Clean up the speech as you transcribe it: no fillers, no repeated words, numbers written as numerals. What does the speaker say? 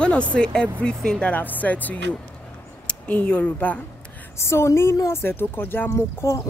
Gonna say everything that I've said to you in Yoruba. So nínú ọ̀sẹ̀ tó kọjá, mo kọ́.